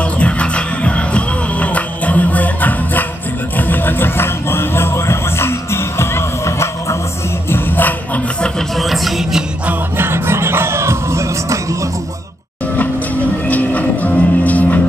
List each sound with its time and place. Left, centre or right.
0.0 s music: centre; by 7.0 s left
7.4 s music: left
8.4 s music: centre
9.7 s music: right
13.5 s music: left